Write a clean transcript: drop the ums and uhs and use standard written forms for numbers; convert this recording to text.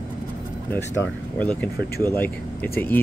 No star. We're looking for two alike. It's an